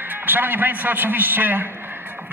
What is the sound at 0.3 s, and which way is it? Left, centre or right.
A man's voice, right.